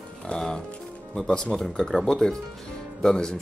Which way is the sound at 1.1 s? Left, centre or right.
Centre.